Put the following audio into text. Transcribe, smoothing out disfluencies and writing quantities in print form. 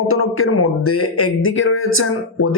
মতনৈক্যের মধ্যে একদিকে রয়েছেন।